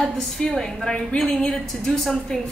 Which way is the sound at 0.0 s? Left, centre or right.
Centre.